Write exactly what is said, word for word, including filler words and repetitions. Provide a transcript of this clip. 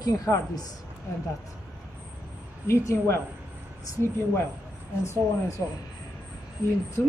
Hard this and that, eating well, sleeping well, and so on and so on. In three